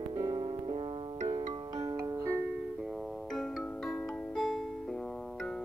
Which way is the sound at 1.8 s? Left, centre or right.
Right.